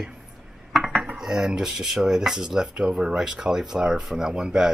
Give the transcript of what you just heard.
And just to show you, this is leftover rice cauliflower from that one batch.